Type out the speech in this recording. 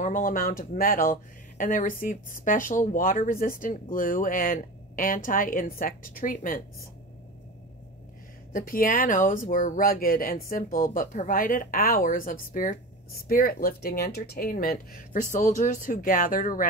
Normal amount of metal, and they received special water-resistant glue and anti-insect treatments. The pianos were rugged and simple, but provided hours of spirit-lifting entertainment for soldiers who gathered around.